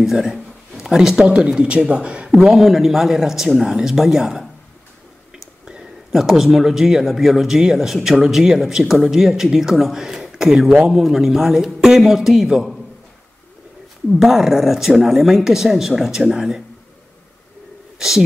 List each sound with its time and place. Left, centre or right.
0.0 s speech: centre
2.5 s speech: centre
5.7 s speech: centre
14.2 s speech: centre
17.9 s speech: centre